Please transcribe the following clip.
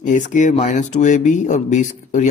A square minus 2ab और B और।